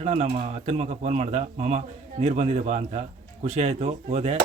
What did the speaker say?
ನಮ್ಮ ಅಕ್ಕನ ಮಗ ಫೋನ್ ಮಾಡ್ದ, ಮಾಮ ನೀರು ಬಂದಿದೆ ಬಾ ಅಂತ. ಖುಷಿ ಆಯಿತು, ಹೋದೆ.